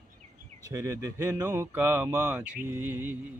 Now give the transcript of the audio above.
ছেড়ে দে নৌকা মাঝি।